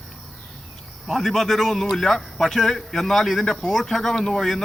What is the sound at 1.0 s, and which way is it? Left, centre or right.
A man's voice, centre.